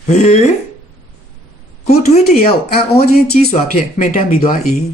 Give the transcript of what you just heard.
ဟေးကိုထွေးတယောက်အံ့ဩခြင်းကြီးစွာဖြင့်မှင်တက်မိသွား၏